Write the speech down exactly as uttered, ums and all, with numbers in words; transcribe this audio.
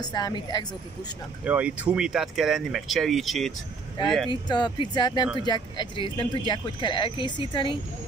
Számít egzotikusnak. Jó, itt humítát kell enni, meg cevichét. Tehát ugye? Itt a pizzát nem tudják, egyrészt nem tudják, hogy kell elkészíteni.